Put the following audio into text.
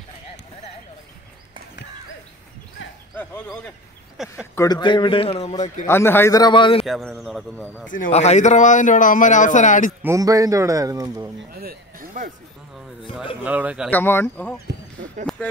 കൊടുത്ത ഇവിടെ അന്ന് ഹൈദരാബാദ് നടക്കുന്നതാണ്. ഹൈദരാബാദിന്റെ കൂടെ അമ്മ അവസാനം അടി മുംബൈന്റെ കൂടെ ആയിരുന്നു തോന്നുന്നു. Come on.